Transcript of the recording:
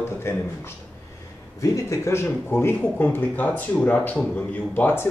T nema ništa. Vidite, kažem, koliku komplikaciju u račun vam je ubacila.